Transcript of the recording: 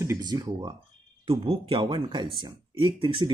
Divisible होगा, तो वो क्या होगा, इनका एलसीएम। एक तरीके से।